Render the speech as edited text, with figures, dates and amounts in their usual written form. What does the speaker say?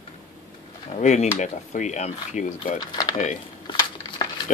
I really need like a 3 amp fuse, but hey.